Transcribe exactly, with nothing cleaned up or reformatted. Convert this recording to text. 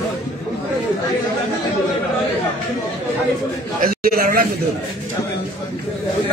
লাগবে তো।